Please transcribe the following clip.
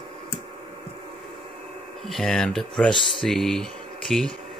And press the key.